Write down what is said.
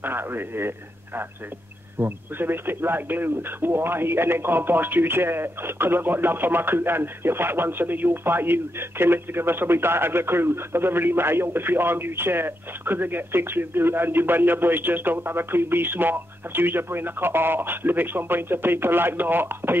Alright, wait, yeah. Alright, see. Go on. We say we stick like glue, water heat and then can't pass through chair. Cause I got love for my crew and you fight one so we all fight you. Came in together so we die as a crew. Doesn't really matter yo if you argue chair. Cause I get fixed with glue and you and your boys just don't have a clue. Be smart, have to use your brain like a art. Lyrics from brain to paper like that.